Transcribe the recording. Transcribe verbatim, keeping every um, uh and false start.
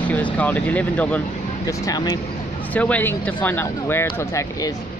It was called. If you live in Dublin, just tell me. Still waiting to find out where Tolteca is.